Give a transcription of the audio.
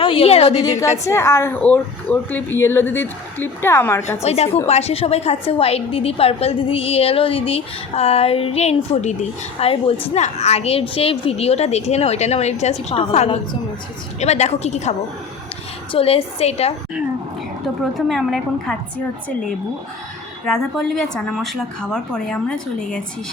Yellow দিদির কাছে, আর ওর ওর clip, yellow দিদির ক্লিপটা আমার কাছে। ওই দেখো, পাশে সবাই খাচ্ছে, হোয়াইট দিদি, পার্পল দিদি, ইয়েলো দিদি আর রেনফো দিদি। আর বলছি না, আগের যে ভিডিওটা দেখলে না, ওইটা না অনেক জাস্ট পাগলা লাগছে মেচেছে। এবার দেখো কী কী খাবো, চলে এসছে এটা। তো প্রথমে আমরা এখন খাচ্ছি হচ্ছে লেবু। রাধাপল্লবী আর চানা মশলা খাওয়ার পরে আমরা চলে গেছি।